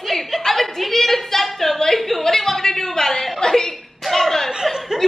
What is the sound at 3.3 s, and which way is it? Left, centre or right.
Speech, left.